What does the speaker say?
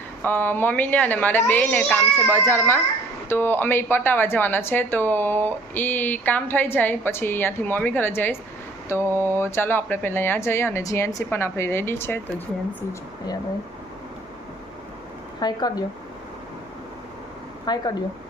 મમ્મીને અને મારે બેયને કામ છે બજારમાં, તો અમે એ પટાવા જવાના છે. તો એ કામ થઈ જાય પછી ત્યાંથી મમ્મી ઘરે જઈશ. તો ચાલો, આપણે પહેલાં ત્યાં જઈએ અને જીએનસી પણ આપણી રેડી છે. તો જીએનસી તૈયાર. હાય કરી દો, હાય કરી દો.